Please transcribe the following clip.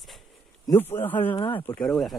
No puedo dejar de grabar porque ahora voy a sacar.